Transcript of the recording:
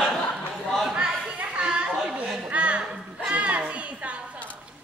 อ่ะอีกทีนะคะ อ่ะ5 4 3 2